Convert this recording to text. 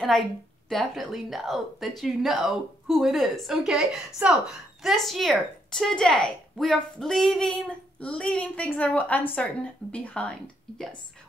And I definitely know that you know who it is, okay? So this year, today, we are leaving things that were uncertain behind. Yes.